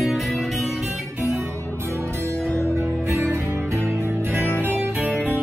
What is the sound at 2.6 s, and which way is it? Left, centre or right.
Music, right.